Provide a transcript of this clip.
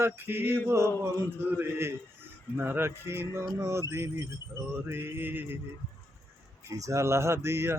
রাখিব বন্ধুরে, না রাখি নদিনীর তরে, কি জ্বালা দিয়া।